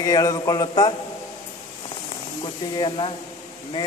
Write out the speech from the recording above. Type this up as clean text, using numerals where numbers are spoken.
ಎಳೆದುಕೊಳ್ಳುತ್ತಾ ಕುತ್ತಿಗೆಯನ್ನು.